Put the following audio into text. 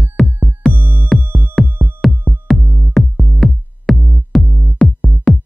(no speech)